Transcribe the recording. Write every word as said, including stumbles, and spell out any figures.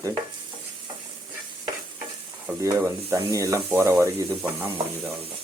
அப்படியே வந்து தண்ணி எல்லாம் போகிற வரைக்கும் இது பண்ணால் முடிஞ்சது, அவ்வளோதான்.